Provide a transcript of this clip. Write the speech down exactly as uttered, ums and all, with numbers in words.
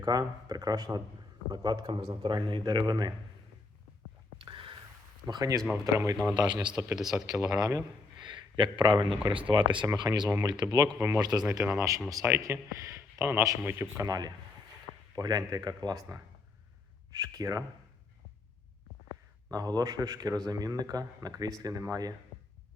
Яка прикрашена накладками з натуральної деревини. Механізми витримують навантаження сто п'ятдесят кілограмів. Як правильно користуватися механізмом мультиблок, ви можете знайти на нашому сайті та на нашому YouTube каналі. Погляньте, яка класна шкіра. Наголошую, шкірозамінника на кріслі немає.